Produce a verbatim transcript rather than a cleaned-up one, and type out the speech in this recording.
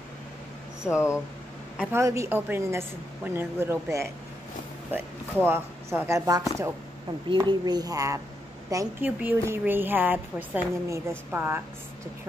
So I'll probably be opening this one in a little bit. But cool. So I got a box to open from Beauty Rehab. Thank you, Beauty Rehab, for sending me this box to try.